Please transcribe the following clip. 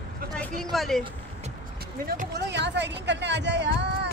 Cycling वाले। मीनू को बोलो यहाँ साइकिलिंग करने आ जाए यार।